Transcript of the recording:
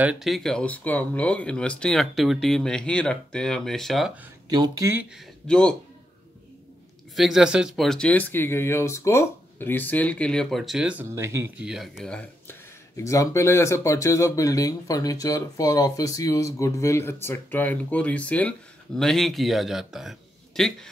ठीक है, उसको हम लोग इन्वेस्टिंग एक्टिविटी में ही रखते हैं हमेशा, क्योंकि जो fixed assets purchase की गई है उसको रीसेल के लिए परचेज नहीं किया गया है। एग्जाम्पल है जैसे purchase of building, furniture for office use, goodwill etcetera, इनको रीसेल नहीं किया जाता है, ठीक।